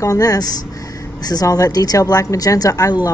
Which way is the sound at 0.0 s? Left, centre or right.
Left.